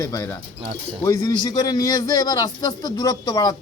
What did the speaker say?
পায়রা। আচ্ছা। ওই জিনিসই করে নিয়ে যে এবার আস্তে আস্তে দূরত্ব বাড়াতে।